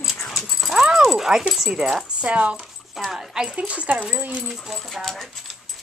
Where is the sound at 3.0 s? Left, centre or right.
Centre.